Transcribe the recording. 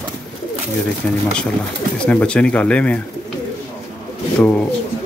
ये देखें जी माशाल्लाह इसने बच्चे निकाले हुए हैं। तो।